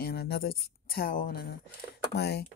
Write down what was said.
and another towel and my